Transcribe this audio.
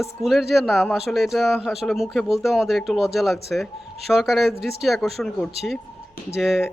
স্কুলের যে নাম, আসলে এটা আসলে মুখে বলতেও আমাদের একটু লজ্জা লাগছে। সরকারের দৃষ্টি আকর্ষণ করছি যে।